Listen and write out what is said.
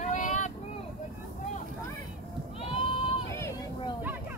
Really?